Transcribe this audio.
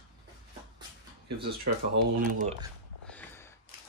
Gives this truck a whole new look.